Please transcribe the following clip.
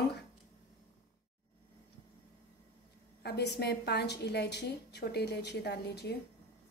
अब इसमें 5 इलायची, छोटी इलायची डाल लीजिए।